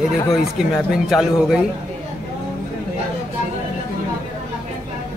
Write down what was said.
ये देखो इसकी मैपिंग चालू हो गई।